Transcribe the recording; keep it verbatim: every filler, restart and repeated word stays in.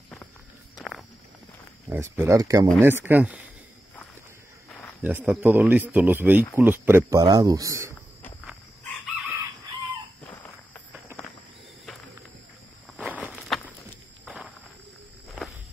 A esperar que amanezca. Ya está todo listo, los vehículos preparados.